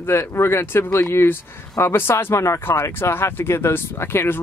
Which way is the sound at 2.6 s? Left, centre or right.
Left.